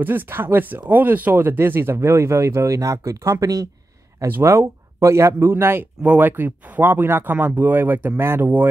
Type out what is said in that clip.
Which also shows that Disney is a very, very, very not good company as well. But yeah, Moon Knight will likely probably not come on Blu-ray like The Mandalorian.